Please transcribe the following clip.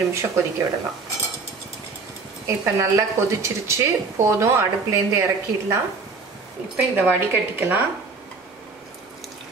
நிமிஷம் கொதிக்க விடலாம். இப்போ நல்லா கொதிச்சிருச்சு, போதும். அடுப்புலேருந்து இறக்கிடலாம். இப்போ இதை வடிகட்டிக்கலாம்.